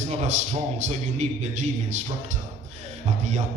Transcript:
Not as strong, so you need the gym instructor at the